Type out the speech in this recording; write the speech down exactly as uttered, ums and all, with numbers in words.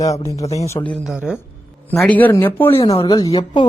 அப்படின்றதையும் சொல்லியிருந்தாரு. நடிகர் நெப்போலியன் அவர்கள் எப்போ